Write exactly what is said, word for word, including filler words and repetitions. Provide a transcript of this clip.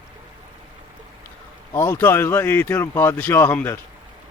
Altı ayda eğitirim padişahım der.